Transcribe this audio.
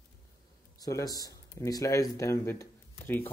So let's initialize them with 3,